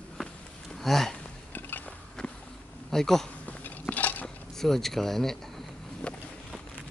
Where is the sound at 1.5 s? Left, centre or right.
Left.